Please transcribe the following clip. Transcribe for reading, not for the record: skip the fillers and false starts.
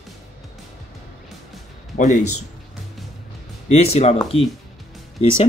Olha isso. Esse lado aqui, esse é